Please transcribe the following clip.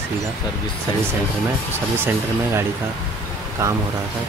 सीधा service centre में। तो सर्विस सेंटर में गाड़ी का काम हो रहा था।